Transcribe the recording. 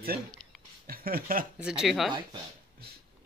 Is it too hot? Like that.